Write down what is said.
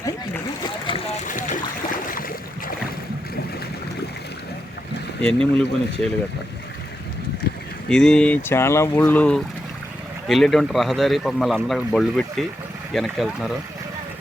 ఇవన్నీ మునిగిపోయినాయి చేలు గట్ట. ఇది చాలా ఊళ్ళు వెళ్ళేటువంటి రహదారి. పాపం మళ్ళీ అందరూ అక్కడ బళ్ళు పెట్టి వెనక్కి వెళ్తున్నారు.